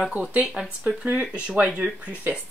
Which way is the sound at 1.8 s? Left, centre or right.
Right.